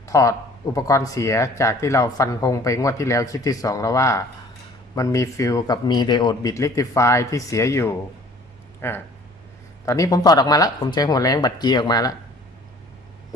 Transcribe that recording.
ถอดอุปกรณ์เสียจากที่เราฟันธงไปงวดที่แล้วคลิปที่ 2 แล้วว่า มันมีฟิวส์กับมีไดโอด bridge rectifier ที่เสียอยู่ ตอนนี้ผมถอดออกมาแล้ว ผมใช้หัวแรงบัดกรีออกมาแล้ว